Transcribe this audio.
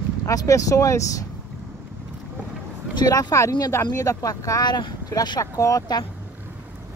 As pessoas tirar farinha da minha e da tua cara, tirar chacota.